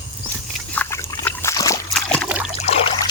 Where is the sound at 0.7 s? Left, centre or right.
Centre.